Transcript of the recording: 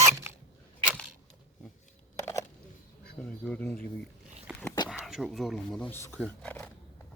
Şöyle gördüğünüz gibi çok zorlamadan sıkıyor.